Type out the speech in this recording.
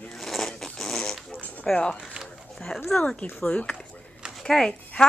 Well, that was a lucky fluke. Okay, how